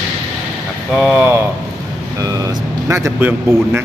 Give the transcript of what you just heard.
ครับก็ น่าจะเปลืองปูนนะ